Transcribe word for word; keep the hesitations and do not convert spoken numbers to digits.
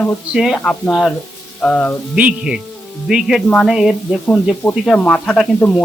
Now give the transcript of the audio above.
হচ্ছে আপনার big head. Big head মানে এর দেখুন যে প্রতিটা মাথাটা কিন্তু।